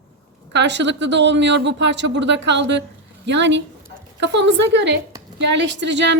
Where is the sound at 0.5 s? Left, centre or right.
Right.